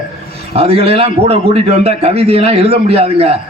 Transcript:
அதுகளையெல்லாம் கூட கூட்டிட்டு வந்தா கவிதையெல்லாம் எழுத முடியாதுங்க.